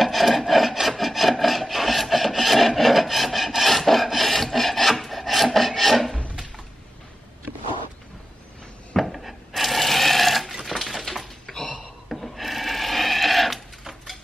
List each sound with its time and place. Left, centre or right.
0.0 s rub: centre
4.1 s filing: centre
8.9 s sewing machine: centre
10.7 s a sound: centre
11.4 s a sound: left
12.1 s wood: centre